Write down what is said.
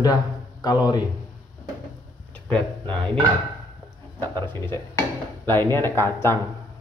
Udah kalori. Jebret. Nah, ini tak taruh sini sih. Nah, ini enek kacang.